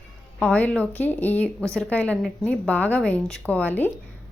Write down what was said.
ఆయిల్లోకి ఈ ఉసిరికాయలన్నింటినీ బాగా వేయించుకోవాలి.